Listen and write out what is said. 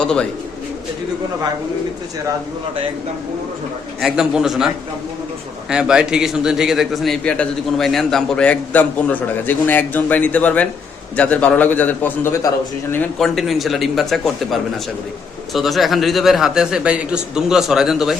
কত ভাই? যদি কোনো ভাই বোন নিতে চায় রাসগোল্লাটা একদম 1500 টাকা। একদম 1500 না? একদম 1500 টাকা। হ্যাঁ ভাই, ঠিকই শুনছেন, ঠিকই দেখতেছেন। এই পেয়ারটা যদি কোনো ভাই নেন দাম পড়বে একদম 1500 টাকা। যে কোনো একজন ভাই নিতে পারবেন, যাদের ভালো লাগবে, যাদের পছন্দ হবে তারা অবশ্যই ইনশাল্লাহ নেবেন। কন্টিনিউ ইনশাল্লাহ ডিম বাচ্চা করতে পারবেন আশা করি। তো দর্শক, এখন হৃদয় ভাইয়ের হাতে আছে। ভাই একটু দুমগুলো সরাই দেন তো ভাই।